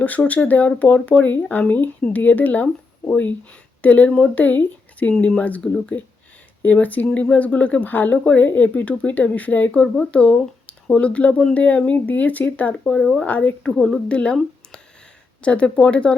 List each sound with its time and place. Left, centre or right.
0.0 s speech: centre
3.8 s speech: left
9.8 s speech: centre
12.8 s speech: centre
13.2 s speech: centre
13.7 s a woman's voice: centre
14.1 s speech: centre
15.4 s speech: centre